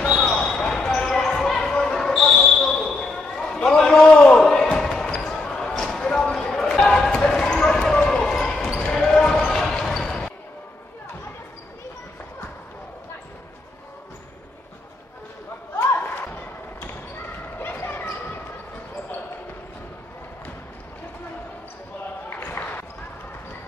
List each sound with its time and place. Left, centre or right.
0.3 s basketball bounce: centre
3.3 s a sound: centre
4.2 s basketball bounce: centre
15.7 s a sound: left
17.6 s basketball bounce: left
22.3 s basketball bounce: left